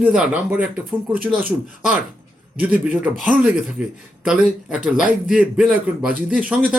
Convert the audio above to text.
দেওয়া নাম্বারে একটা ফোন করে চলে আসুন। আর যদি ভিডিওটা ভালো লেগে থাকে তাহলে একটা লাইক দিয়ে বেল আইকন বাজিয়ে দিয়ে সঙ্গে থাকুন।